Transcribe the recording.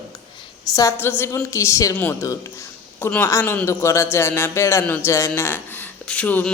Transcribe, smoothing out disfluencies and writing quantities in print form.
ছাত্রজীবন কিসের মধুর, কোনো আনন্দ করা যায় না, বেড়ানো যায় না।